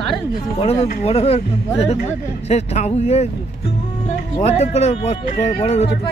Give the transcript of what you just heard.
বরফের সে তাঁবু গিয়ে অর্ধেক করে বরফ।